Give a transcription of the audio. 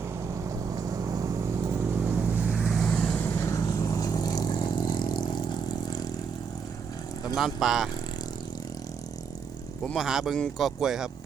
ตำนานป่า ผมมาหาเบิงกอกล้วยครับ